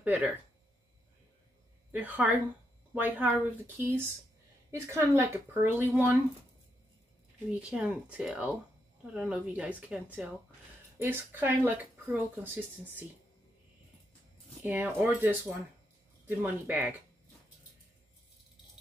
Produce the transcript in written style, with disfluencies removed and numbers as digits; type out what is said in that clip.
Better. The heart, white heart with the keys. It's kind of like a pearly one. If you can't tell. I don't know if you guys can tell. It's kind of like a pearl consistency. And or this one, the money bag.